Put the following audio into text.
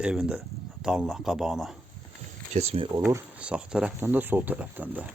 Evin də dalına, qabağına keçmək olur. Sağ tərəfdən də, sol tərəfdən də.